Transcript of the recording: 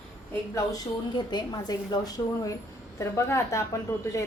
एक ब्लाऊज शिवून घेते, माझं एक ब्लाऊज शिवून होईल. तर बघा, आता आपण ऋतुजा.